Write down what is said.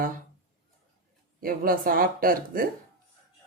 எவ்வளோ சாஃப்டாக இருக்குது.